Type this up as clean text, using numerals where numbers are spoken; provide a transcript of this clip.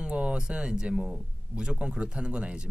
것은 이제 뭐 무조건 그렇다는 건 아니지만.